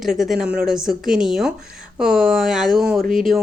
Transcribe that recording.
இருக்குது நம்மளோட சுக்கினியும். அதுவும் ஒரு வீடியோ.